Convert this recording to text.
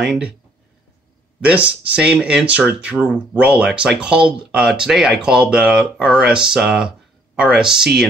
This same insert through Rolex. I called today. I called the RSC.